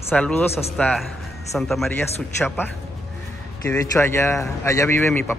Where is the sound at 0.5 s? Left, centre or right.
Centre.